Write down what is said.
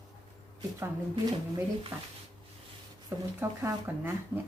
อีกฝั่งหนึ่งพี่หงยังไม่ได้ตัด สมมติคร่าวๆก่อนนะเนี่ย